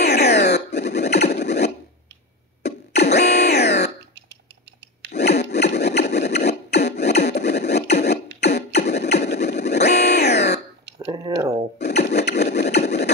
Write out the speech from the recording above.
Meow.